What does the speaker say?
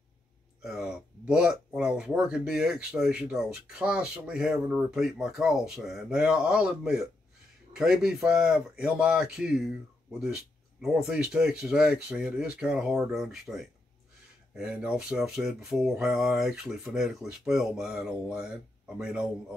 But when I was working DX stations, I was constantly having to repeat my call sign. Now, I'll admit, KB5 MIQ with this Northeast Texas accent is kind of hard to understand. And also, I've said before how I actually phonetically spell mine online. I mean, on